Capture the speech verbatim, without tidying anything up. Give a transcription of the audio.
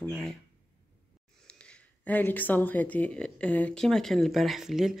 معايا. هاي ليك صالون خياتي كيما كان البارح في الليل.